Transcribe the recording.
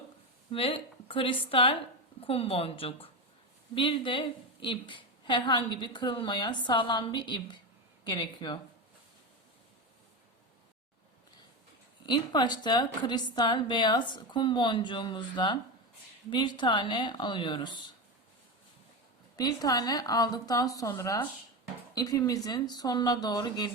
Ve kristal kum boncuk. Bir de ip. Herhangi bir kırılmayan sağlam bir ip gerekiyor. İlk başta kristal beyaz kum boncuğumuzdan bir tane alıyoruz. Bir tane aldıktan sonra ipimizin sonuna doğru geliyoruz.